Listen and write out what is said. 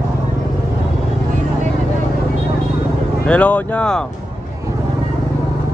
Hello nhá.